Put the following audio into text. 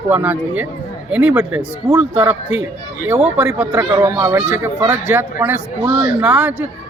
ના જોઈએ. એની બદલે સ્કૂલ તરફથી એવો પરિપત્ર કરવામાં આવેલ છે કે ફરજિયાતપણે સ્કૂલના જ.